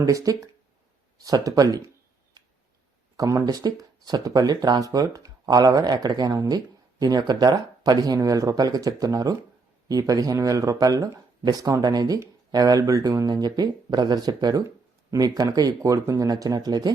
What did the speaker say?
District Sathupalli, Khammam district Sathupalli. Transport all over ఎక్కడికైనా ఉంది. దీని యొక్క ధర 15,000 రూపాయలకి చెప్తున్నారు. ఈ 15,000 రూపాయల్లో డిస్కౌంట్ అనేది అవైలబిలిటీ ఉందని చెప్పి బ్రదర్ చెప్పారు. మీకు కనుక ఈ కోడిపుంజు నచ్చినట్లయితే.